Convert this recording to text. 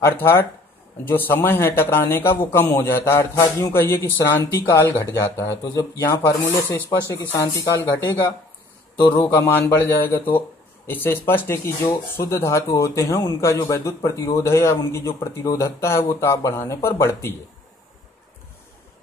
अर्थात जो समय है टकराने का वो कम हो जाता है, अर्थात यूं कहिए कि श्रांति काल घट जाता है। तो जब यहाँ फार्मूले से स्पष्ट है कि श्रांति काल घटेगा तो रो का मान बढ़ जाएगा। तो इससे स्पष्ट है कि जो शुद्ध धातु होते हैं उनका जो वैद्युत प्रतिरोध है या उनकी जो प्रतिरोधकता है वो ताप बढ़ाने पर बढ़ती है।